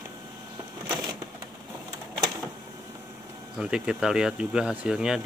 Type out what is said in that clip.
Nanti kita lihat juga hasilnya.